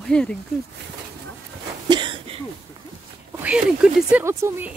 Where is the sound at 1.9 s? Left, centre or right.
Centre.